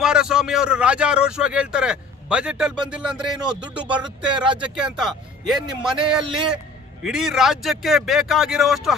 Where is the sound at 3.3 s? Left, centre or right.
Centre.